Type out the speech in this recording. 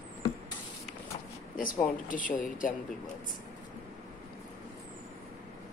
Just wanted to show you jumble words.